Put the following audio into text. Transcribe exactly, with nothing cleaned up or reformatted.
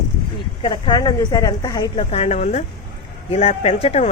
ఇక్కడ కాండం చూసారు ఎంత హైట్లో కాండం ఉందో. ఇలా పెంచటం.